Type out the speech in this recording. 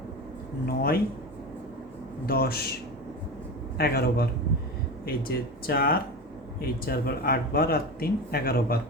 9, 10, 11 বার। এই যে 4, এই 4 বার 8 বার, আর 3 11 বার।